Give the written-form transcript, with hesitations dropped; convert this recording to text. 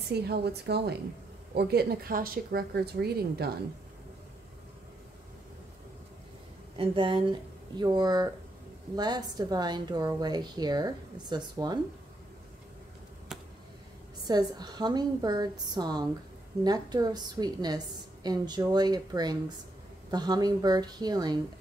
See how it's going, or get an Akashic Records reading done. And then your last divine doorway here is this one. It says, hummingbird song, nectar of sweetness and joy it brings, the hummingbird healing.